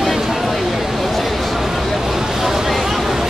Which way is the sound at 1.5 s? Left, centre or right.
Centre.